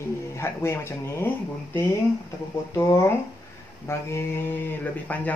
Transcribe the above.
Hardware macam ni, gunting ataupun potong bagi lebih panjang.